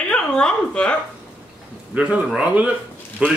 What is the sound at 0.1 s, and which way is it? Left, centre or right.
Speech, centre.